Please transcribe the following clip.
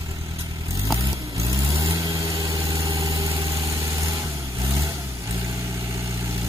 (no speech)